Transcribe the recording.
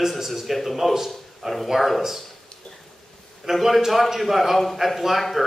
Businesses get the most out of wireless. And I'm going to talk to you about how at BlackBerry